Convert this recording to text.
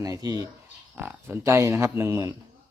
ไหนที่ สนใจนะครับ10,000